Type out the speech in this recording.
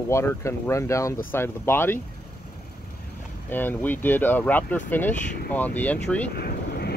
Water can run down the side of the body. And we did a Raptor finish on the entry.